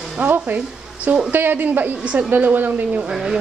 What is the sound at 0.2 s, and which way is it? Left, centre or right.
Speech, right.